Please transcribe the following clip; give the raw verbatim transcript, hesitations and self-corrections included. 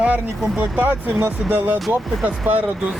Гарній комплектації, в нас іде L E D-оптика спереду.